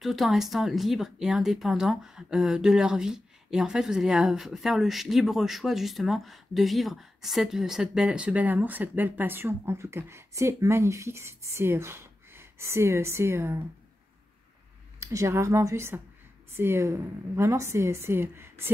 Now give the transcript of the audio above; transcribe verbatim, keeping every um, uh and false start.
Tout en restant libre et indépendant euh, de leur vie. Et en fait, vous allez faire le libre choix justement de vivre cette, cette belle, ce bel amour, cette belle passion en tout cas. C'est magnifique, c'est... C'est... c'est euh, j'ai rarement vu ça. C'est euh, vraiment, c'est... c'est